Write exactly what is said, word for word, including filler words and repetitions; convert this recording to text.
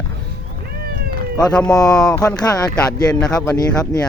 กทมค่อนข้างอากาศเย็นนะครับ วันนี้ครับเนี่ย